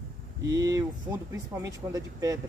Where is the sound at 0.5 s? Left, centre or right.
Centre.